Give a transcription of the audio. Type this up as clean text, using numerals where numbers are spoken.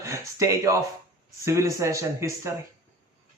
Stage of civilization history.